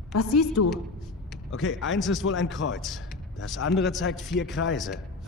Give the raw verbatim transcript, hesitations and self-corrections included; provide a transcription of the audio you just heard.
Was siehst du? Okay, eins ist wohl ein Kreuz. Das andere zeigt vier Kreise.